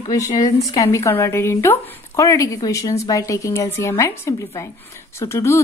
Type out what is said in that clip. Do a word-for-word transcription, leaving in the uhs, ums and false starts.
Equations can be converted into quadratic equations by taking L C M and simplifying. So to do